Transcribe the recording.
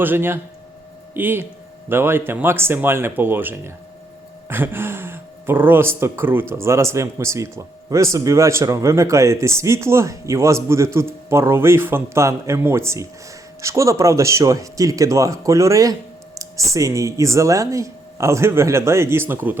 Положення. І давайте максимальне положення. Просто круто. Зараз вимкну світло. Ви собі вечором вимикаєте світло, і у вас буде тут паровий фонтан емоцій. Шкода, правда, що тільки два кольори, синій і зелений, але виглядає дійсно круто.